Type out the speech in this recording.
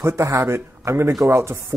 Put the habit, I'm going to go out to